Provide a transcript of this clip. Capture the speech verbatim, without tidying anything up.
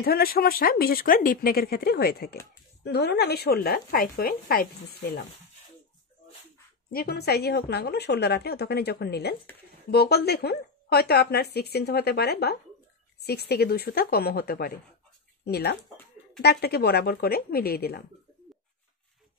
ধরনের সমস্যা বিশেষ করে ডিপ নেকের ক্ষেত্রে হয়ে থাকে। ধরুন আমি shoulder five point five inch নিলাম, যে কোনো সাইজই হোক না কোনো শোল্ডার আপনি অতখানি যখন নিলেন, বগল দেখুন হয়তো আপনার সিক্স ইঞ্চ হতে পারে বা সিক্স থেকে দুই সুতা কমও হতে পারে। নিলাম, দাগটাকে বরাবর করে মিলিয়ে দিলাম।